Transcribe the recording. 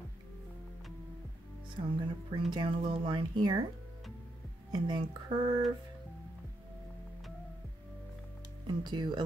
So I'm going to bring down a little line here and then curve and do a